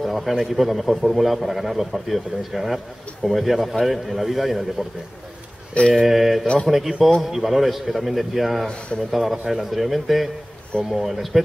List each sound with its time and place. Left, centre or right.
0.0 s speech: centre
5.9 s speech: centre
8.6 s speech: left
9.1 s speech: centre